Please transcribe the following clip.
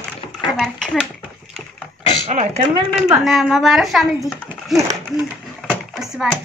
طب اركبها. أنا أكمل من بعد. أنا ما بعرفش اعمل دي، بس بعرف.